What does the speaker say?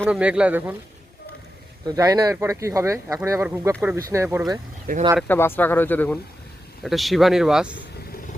এখনো মেঘলা দেখুন, তো যাই না এরপরে কি হবে, এখনই আবার ঘুপঘাপ করে বৃষ্টি নেমে পড়বে। এখানে আরেকটা বাস রাখা রয়েছে দেখুন, এটা শিবানীর বাস।